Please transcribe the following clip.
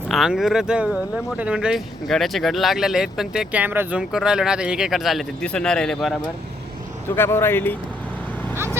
अंगूर तर लय मोठे आहेत मंडळी, गड्याचे गड लागलेले आहेत, पण ते कॅमेरा झूम करून राहिलो ना, आता एक एकर झाले ते दिसून नाही राहिले बरोबर. तू काय पाहू राहिली? आमचं.